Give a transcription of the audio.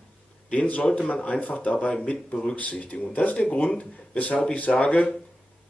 Den sollte man einfach dabei mit berücksichtigen. Und das ist der Grund, weshalb ich sage,